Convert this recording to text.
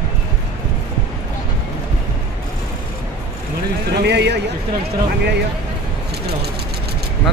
Ma'am, here. Ma'am, here.